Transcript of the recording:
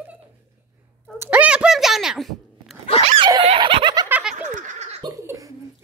Okay, I put him down now.